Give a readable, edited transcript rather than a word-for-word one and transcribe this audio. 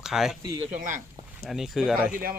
ขาย คัสซีกับช่วงล่าง อันนี้คืออะไร ที่แล้ว